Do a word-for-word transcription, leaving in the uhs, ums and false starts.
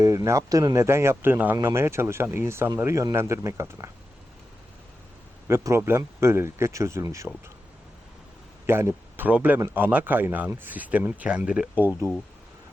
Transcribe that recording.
Ne yaptığını, neden yaptığını anlamaya çalışan insanları yönlendirmek adına. Ve problem böylelikle çözülmüş oldu. Yani problemin ana kaynağın sistemin kendi olduğu.